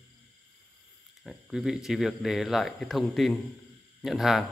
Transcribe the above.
Đấy, quý vị chỉ việc để lại cái thông tin nhận hàng.